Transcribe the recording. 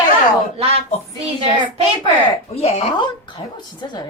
Rock, scissors, paper. 예. 아, 가위바위보 진짜 잘해.